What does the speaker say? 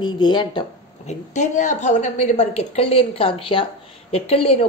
నీదే అంటాం. వెంటనే ఆ భవనం మీద మనకి ఎక్కడ లేని కాంక్ష, ఎక్కడ లేని.